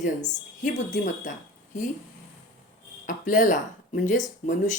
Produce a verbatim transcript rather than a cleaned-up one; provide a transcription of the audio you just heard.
ही बुद्धिमत्ता ही आपल्याला म्हणजेच मनुष्य.